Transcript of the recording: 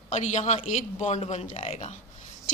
और यहाँ एक बॉन्ड बन जाएगा।